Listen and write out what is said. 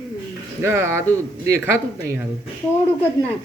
આ તો દેખાતું જ નહીં હારું. થોડુંક જ નાખ.